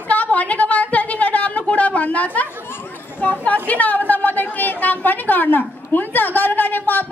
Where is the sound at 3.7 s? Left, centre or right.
Left.